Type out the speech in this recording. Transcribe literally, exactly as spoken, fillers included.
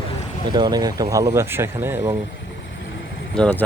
এটা অনেক একটা ভালো ব্যবসা এখানে এবং যারা।